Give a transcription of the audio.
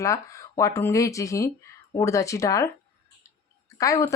वाटून घ्यायची ही उडदाची डाळ. काय होतं?